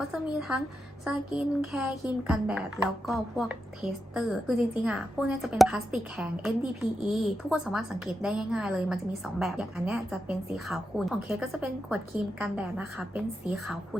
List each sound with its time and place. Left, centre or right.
0.1 s a woman's voice: centre